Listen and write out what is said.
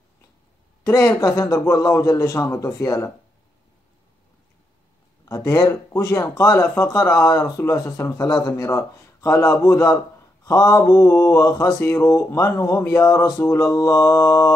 Tre herë ka thënë dërguar Allahu xhelle shanuhu ato fjala. Atëherë kush janë? Qala fa qara'aha Rasulullah sallallahu alaihi wasallam thalatha mirar. Qala Abu Dhar khabu wa khasiru man hum ya Rasul Allah.